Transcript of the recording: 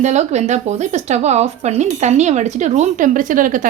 இந்த அளவுக்கு வெந்தால் போதும். இப்போ ஸ்டவ்வை ஆஃப் பண்ணி இந்த தண்ணியை வடிச்சிட்டு ரூம் டெம்பரேச்சரில் இருக்க.